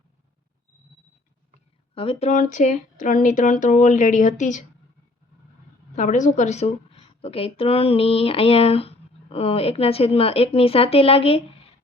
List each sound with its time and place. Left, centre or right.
2.0 s speech: left
6.0 s a woman's voice: left